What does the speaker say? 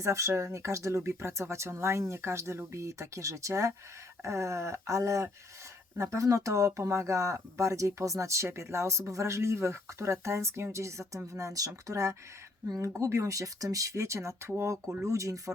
Zawsze nie każdy lubi pracować online, nie każdy lubi takie życie, ale na pewno to pomaga bardziej poznać siebie dla osób wrażliwych, które tęsknią gdzieś za tym wnętrzem, które gubią się w tym świecie natłoku ludzi, informacji.